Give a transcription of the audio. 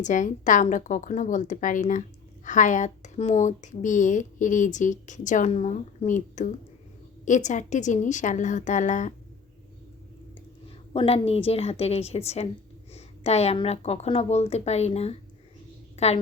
যায় তা আমরা কখনো বলতে পারি না। হায়াত, মত, বিয়ে, রিজিক, জন্ম, মৃত্যু, এ চারটি জিনিস আল্লাহ তাআলা ওনার নিজের হাতে রেখেছেন। তাই আমরা কখনো বলতে পারি না কার।